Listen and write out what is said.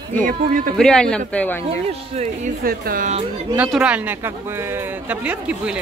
Ну, я помню, в реальном Таиланде. Помнишь, из это натуральные как бы таблетки были?